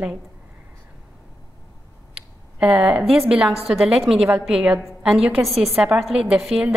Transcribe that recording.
This belongs to the late medieval period, and you can see separately the field